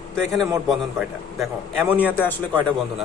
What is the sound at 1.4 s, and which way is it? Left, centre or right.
Speech, centre.